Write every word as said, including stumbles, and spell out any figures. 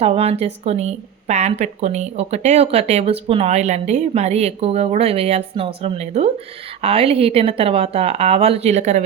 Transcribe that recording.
Stove on చేసుకొని pan పెట్టుకొని ఒకటే ఒక table spoon oil అండి, మరీ ఎక్కువగా కూడా వేయాల్సిన అవసరం లేదు. ఆయిల్ హీట్ అయిన తర్వాత ఆవాలు, జీలకర్ర.